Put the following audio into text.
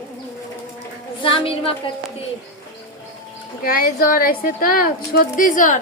জামির মাখাচ্ছি, গায়ে জ্বর আইছে তো, সর্দি জ্বর।